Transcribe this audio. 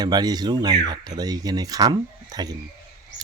বাড়ি এসেছিলাম নাই ভাতটা, তাই এইখানে খাম থাকিম।